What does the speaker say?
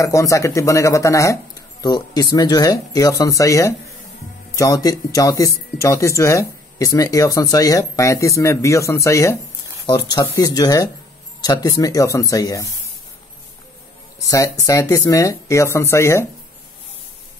कौन सा आकृति बनेगा बताना है। तो इसमें जो है ए ऑप्शन सही है, 34 जो है इसमें ए ऑप्शन सही है, 35 में बी ऑप्शन सही है और 36 जो है 36 में ए ऑप्शन सही है, 37 में ए ऑप्शन सही है।